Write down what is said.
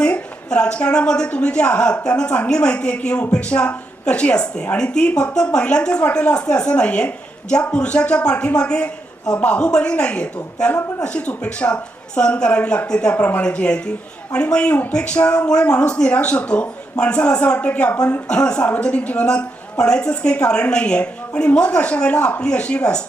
राजकारणामध्ये तुम्ही जे आहात त्यांना चांगली माहिती आहे की ही उपेक्षा कशी असते आणि ती फक्त महिलांच्याच वाटेला असते असं नाही आहे. ज्या पुरुषाच्या पाठीमागे बाहुबली नाही आहे तो, त्याला पण अशीच उपेक्षा सहन करावी लागते त्याप्रमाणे जी आहे ती. आणि मग ही उपेक्षामुळे माणूस निराश होतो. माणसाला असं वाटतं की आपण सार्वजनिक जीवनात पडायचंच काही कारण नाही आहे. आणि मग अशा वेळेला आपली अशी.